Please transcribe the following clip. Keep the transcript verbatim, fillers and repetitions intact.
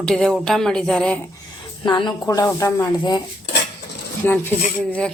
ಬಿಟ್ಟಿದೆ. ಊಟ ಮಾಡಿದ್ದಾರೆ. ನಾನು ಕೂಡ ಊಟ ಮಾಡಿದೆ. ನಾನು ಪಿಜ್ಜಾ ತಿಂದಿದ್ದೆ.